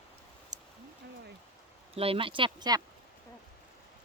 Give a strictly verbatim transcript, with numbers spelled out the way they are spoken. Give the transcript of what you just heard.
อร่อย เลยมะแซ่บแซ่บ